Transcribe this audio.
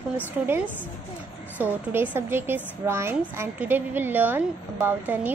Students. So today's subject is rhymes, and today we will learn about a new